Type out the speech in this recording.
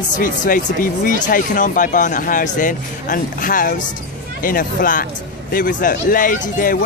Sweetsway to be retaken on by Barnet Housing and housed in a flat. There was a lady there.